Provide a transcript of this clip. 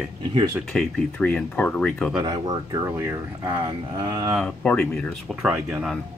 And here's a KP3 in Puerto Rico that I worked earlier on 40 meters. We'll try again on